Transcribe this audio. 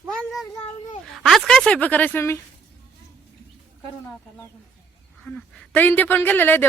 आज काय स्वयंपाक करायचं मी? करू ना आता लागून. ताईन ते पण गेलेले आहे.